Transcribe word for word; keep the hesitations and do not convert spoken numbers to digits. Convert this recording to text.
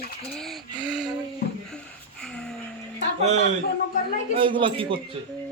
এইগুলা কি করছে?